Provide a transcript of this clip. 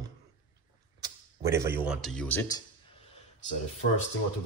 Whenever you want to use it. So the first thing what we're